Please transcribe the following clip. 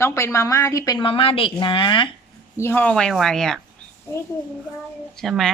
ต้องเป็นมาม่าที่เป็นมาม่าเด็กนะ ยี่ห้อไวๆอ่ะ นี่กินได้ ใช่ไหม